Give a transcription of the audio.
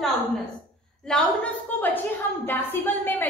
Loudness. Loudness को बच्चे हम डेसिबल में।